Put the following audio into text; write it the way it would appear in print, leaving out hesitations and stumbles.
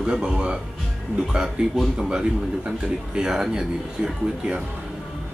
Juga bahwa Ducati pun kembali menunjukkan kedidayaannya di sirkuit yang